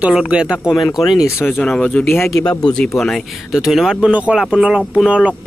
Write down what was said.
তলত গৈ এটা কমেণ্ট কৰি নিশ্চয় জনাব, যদিহে কিবা বুজি পোৱা নাই। তো ধন্যবাদ বন্ধুসকল, আপোনালোক পুনৰ লগ।